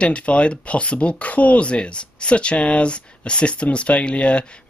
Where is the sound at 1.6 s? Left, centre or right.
Left.